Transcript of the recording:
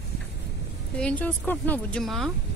ఏం చూసుకుంటున్నావు బుజ్జుమా?